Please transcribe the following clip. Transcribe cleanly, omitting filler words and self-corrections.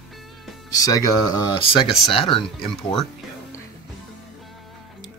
Sega Saturn import.